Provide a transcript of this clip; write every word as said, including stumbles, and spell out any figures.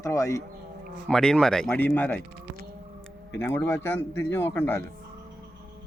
മാത്രമായി. മടിയന്മാരായി. മടിയന്മാരായി. പിന്നെ അങ്ങോട്ട് വെച്ചാൽ തിരിഞ്ഞു നോക്കണ്ടല്ലോ.